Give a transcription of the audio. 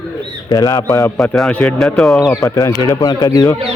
પહેલાં પતરાનો શેડ નહોતો, પતરાનો શેડ પણ કરી દીધો.